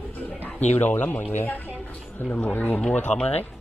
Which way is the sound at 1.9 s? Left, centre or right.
Left.